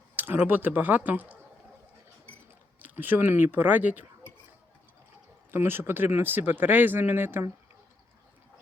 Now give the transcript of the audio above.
Роботи багато. Що вони мені порадять? Тому що потрібно всі батареї замінити.